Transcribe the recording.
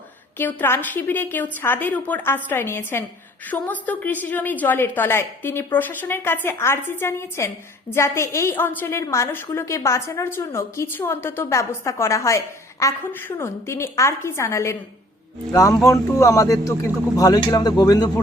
কেউ ত্রাণ শিবিরে, কেউ ছাদের উপর আশ্রয় নিয়েছেন। সমস্ত কৃষিজমি জলের তলায়। তিনি প্রশাসনের কাছে আর্জি জানিয়েছেন যাতে এই অঞ্চলের মানুষগুলোকে বাঁচানোর জন্য কিছু অন্তত ব্যবস্থা করা হয়। এখন শুনুন তিনি আর কি জানালেন। রামবন টু আমাদের তো কিন্তু খুব ভালোই ছিল, আমাদের গোবিন্দপুর।